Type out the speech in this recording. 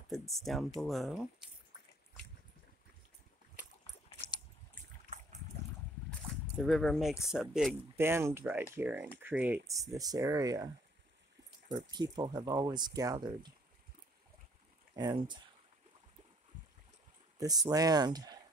Rapids down below. The river makes a big bend right here and creates this area where people have always gathered. And this land